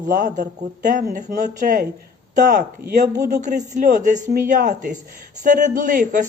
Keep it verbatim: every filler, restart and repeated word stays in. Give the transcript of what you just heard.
Владарку темних ночей. Так, я буду крізь сльози сміятись, серед лиха.